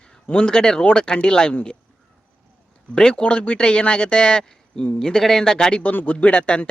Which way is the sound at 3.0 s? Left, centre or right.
Left.